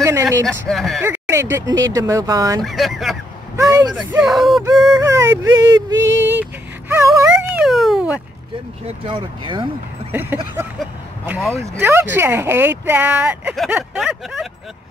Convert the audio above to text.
Gonna need to move on. Hi, Sober. Hi, baby. How are you? Getting kicked out again? I'm always getting Don't you hate that?